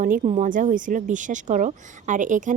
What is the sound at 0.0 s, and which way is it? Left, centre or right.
Speech, right.